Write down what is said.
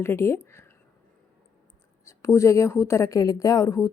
Already. ಪೂಜೆಗೆ ಹೂ ಥರ ಕೇಳಿದ್ದೆ, ಅವ್ರು ಹೂ.